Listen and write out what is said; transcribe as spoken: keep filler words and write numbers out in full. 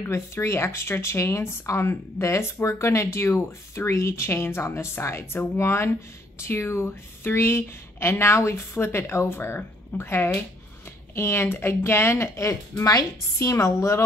With three extra chains on this, we're gonna do three chains on this side. So one, two, three, and now we flip it over, okay? And again, it might seem a little